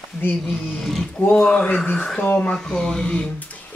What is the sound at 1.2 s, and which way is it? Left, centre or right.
Speech, left.